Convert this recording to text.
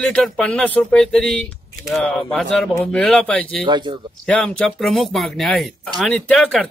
Litre 50 रुपये तरी बाजारभाव मिळाला पाहिजे, ह्या आमच्या प्रमुख मागण्या आहेत. आणि त्याकरता.